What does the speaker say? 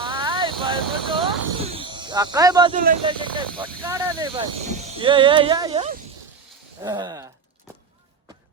ભાઈ ભાઈ, બધો આ કઈ બાજુ લઈ જાય છે? કઈ ભટકાડે નહીં ભાઈ. એ એ એ એ. હા.